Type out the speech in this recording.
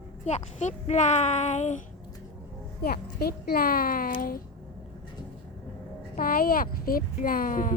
อยาก zipline อยาก zipline ป้าอยาก zipline.